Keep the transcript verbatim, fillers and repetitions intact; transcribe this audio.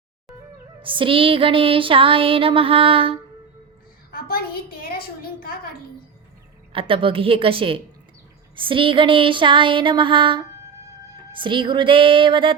श्री गणेशाय नमः. आपण ही तेरा शिवलिंग का काढली? आता बघ हे कसे. श्री गणेशाय नमः. श्री गुरुदेव दत्त.